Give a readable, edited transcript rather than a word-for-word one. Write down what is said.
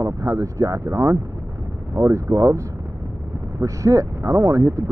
Want to have this jacket on, all these gloves. But shit, I don't want to hit the